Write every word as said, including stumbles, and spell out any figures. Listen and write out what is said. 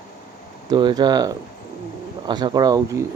তো এটা আশা করা উচিত।